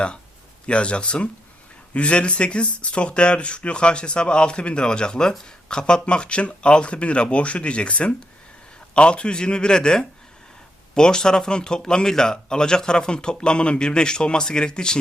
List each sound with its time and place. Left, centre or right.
0.7 s speech: left